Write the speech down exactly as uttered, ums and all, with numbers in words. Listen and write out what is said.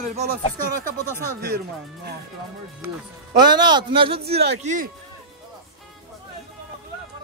Ele falou assim, os caras vão capotar Saveiro, mano. Nossa, pelo amor de Deus. Ô, Renato, me ajuda a desvirar aqui.